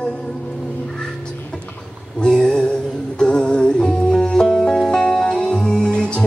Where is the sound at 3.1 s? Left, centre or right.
Centre.